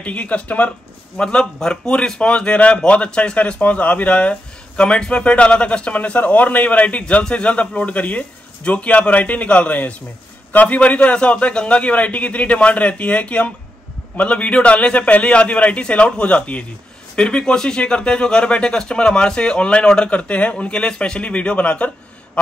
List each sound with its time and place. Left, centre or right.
0.0 s a man's voice: left